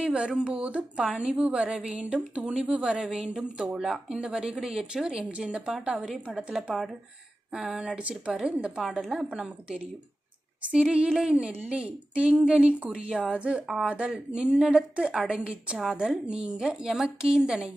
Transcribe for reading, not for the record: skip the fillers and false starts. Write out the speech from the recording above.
வரும்போது பணிவு வர வேண்டும், துணிவு வர வேண்டும் தோழா. இந்த வரிகளை இயற்றியவர் எம்ஜி. இந்த பாட்டு அவரே படத்தில் நடிச்சிருப்பார் இந்த பாடலில், அப்போ நமக்கு தெரியும். சிறியிலை நெல்லி தீங்கனி குறியாது ஆதல் நின்னடத்து அடங்கிச் சாதல் நீங்க எமக்கீந்தனை.